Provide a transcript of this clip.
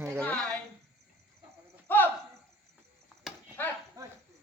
হয়ে গেল।